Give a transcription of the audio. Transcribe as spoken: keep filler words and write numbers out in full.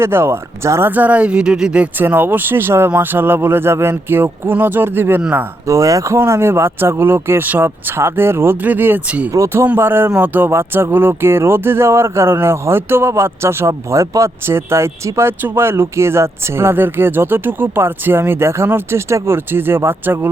দেওয়ার। যারা যারা এই ভিডিওটি দেখছেন অবশ্যই সবাই মাশাআল্লাহ বলে যাবেন, কেউ কুনজর দিবেন না। তো এখন আমি বাচ্চাগুলোকে সব ছাদে রোদ্রে দিয়েছি। প্রথমবারের মতো বাচ্চাগুলোকে রোদে দেওয়ার কারণে হয়তোবা বাচ্চা সব ভয় পাচ্ছে, তাই চিপায় চুপায় লুকিয়ে যাচ্ছে। আপনাদেরকে যতটুকু পারছি আমি দেখানোর চেষ্টা করছি যে বাচ্চাগুলো।